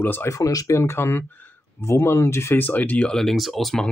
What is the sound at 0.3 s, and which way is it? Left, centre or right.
Speech, left.